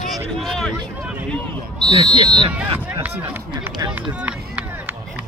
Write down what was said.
Yeah.